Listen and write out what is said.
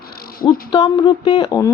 উত্তমরূপে।